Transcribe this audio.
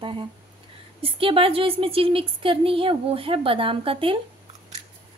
है। इसके बाद जो इसमें चीज़ मिक्स करनी है वो है बादाम का तेल।